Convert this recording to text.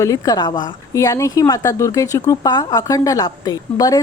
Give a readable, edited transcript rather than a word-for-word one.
करावा. यानेही माता दुर्गेची कृपा अखंड लाभते. बरेच.